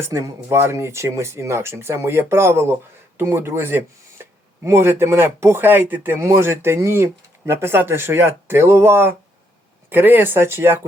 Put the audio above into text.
В армії чимось інакшим. Це моє правило. Тому, друзі, можете мене похейтити, можете ні, написати, що я тилова криса чи якось.